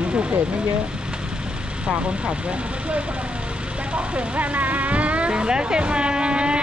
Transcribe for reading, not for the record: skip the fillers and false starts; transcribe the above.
ภูเก็ตไม่เยอะ ฝากคนขับด้วย ถึงแล้วนะ ถึงแล้วใช่ไหม?